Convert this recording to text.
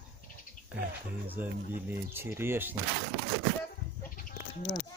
Это изобилие черешни.